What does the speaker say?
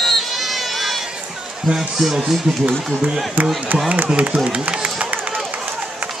Pass sails incomplete. Will bring up 3rd and 5 for the Trojans.